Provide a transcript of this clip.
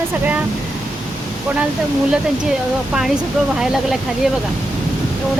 सगळ्या कोणाला तर मुलं त्यांची पाणी सगळं व्हायला लागलं खाली आहे बघा. एवढं.